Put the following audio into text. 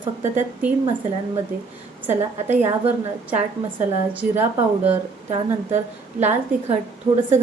फक्त त्या 3 मसाल्यांमध्ये. चला आता यावरनं चाट मसाला, जिरा पावडर, त्यानंतर लाल तिखट थोडंसं.